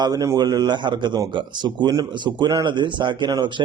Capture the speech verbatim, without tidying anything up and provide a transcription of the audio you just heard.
വാവിന് മുകളിലുള്ള ഹർക്കത്ത് നോക്കുക. സുക്കൂന് സുക്കൂനാണത്, സാക്കിനാണ്, പക്ഷെ.